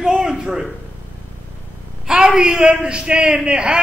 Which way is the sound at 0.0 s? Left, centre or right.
Centre.